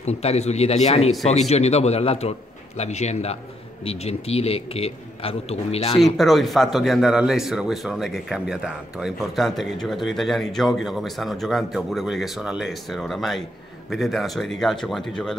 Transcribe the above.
Puntare sugli italiani, pochi giorni dopo, tra l'altro, la vicenda di Gentile che ha rotto con Milano. Sì, però il fatto di andare all'estero, questo non è che cambia tanto. È importante che i giocatori italiani giochino come stanno giocando, oppure quelli che sono all'estero. Oramai vedete la storia di calcio quanti giocatori.